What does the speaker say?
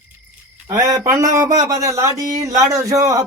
હવે પરણાવા બા પાછા લાડી લાડો છો.